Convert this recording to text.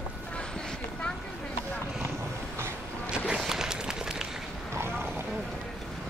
Danke.